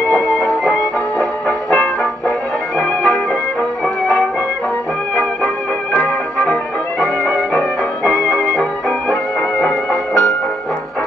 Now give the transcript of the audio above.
(no speech)